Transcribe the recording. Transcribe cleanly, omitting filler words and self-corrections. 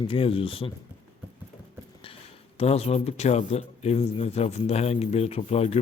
Linkini yazıyorsun. Daha sonra bu kağıdı evinizin etrafında herhangi bir yere toprağa göm.